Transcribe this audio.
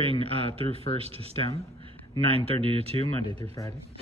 Through First to STEM, 9:30 to 2, Monday through Friday.